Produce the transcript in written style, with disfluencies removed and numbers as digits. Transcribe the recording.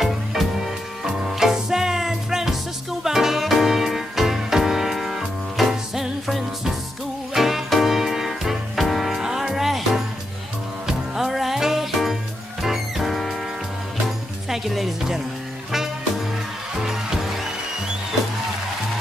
San Francisco bound. San Francisco bound. All right. All right. Thank you, ladies and gentlemen.